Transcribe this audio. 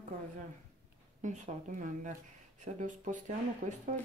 Cosa? Non so, domanda. Se lo spostiamo questo.